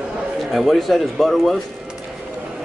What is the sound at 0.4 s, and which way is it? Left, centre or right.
Speech, centre.